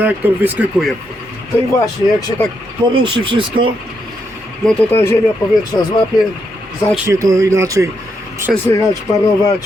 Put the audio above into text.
Reaktor wyskakuje. No i właśnie, jak się tak poruszy wszystko, no to ta ziemia powietrza złapie, zacznie to inaczej przesychać, parować.